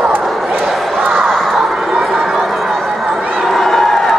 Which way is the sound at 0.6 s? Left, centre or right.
Centre.